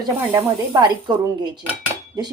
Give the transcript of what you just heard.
भांड्यामध्ये बारीक करून घ्यायचे. जशी.